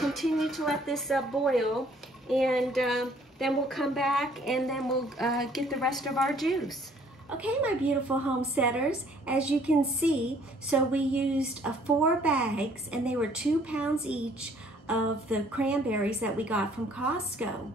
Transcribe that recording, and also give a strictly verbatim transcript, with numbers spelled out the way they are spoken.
Continue to let this uh, boil, and um, then we'll come back and then we'll uh, get the rest of our juice. Okay, my beautiful homesteaders, as you can see, so we used uh, four bags, and they were two pounds each of the cranberries that we got from Costco.